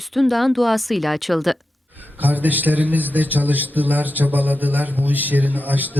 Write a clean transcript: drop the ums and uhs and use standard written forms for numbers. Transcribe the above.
Üstündağ'ın duasıyla açıldı. Kardeşlerimiz de çalıştılar, çabaladılar, bu iş yerini açtı.